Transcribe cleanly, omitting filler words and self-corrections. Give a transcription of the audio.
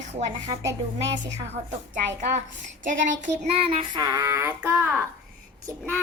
ควรนะคะ แต่ดูแม่สิคะเขาตกใจก็เจอกันในคลิปหน้านะคะ ก็ คลิปหน้า